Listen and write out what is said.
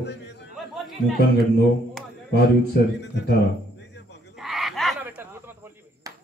Mukangarh 9, पारयुत्सर 18।